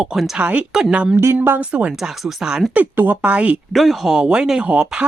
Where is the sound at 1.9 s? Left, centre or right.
Centre.